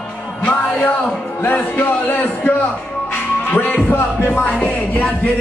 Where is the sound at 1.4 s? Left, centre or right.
Left.